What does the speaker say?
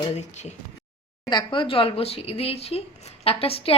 করে দিচ্ছি। দেখো জল বসিয়ে দিয়েছি, একটা।